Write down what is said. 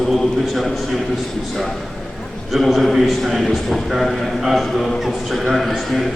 Powodu bycia uczniem Chrystusa, że może wyjść na Jego spotkanie aż do postrzegania śmierci.